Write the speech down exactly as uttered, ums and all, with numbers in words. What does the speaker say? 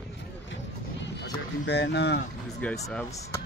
This guy serves.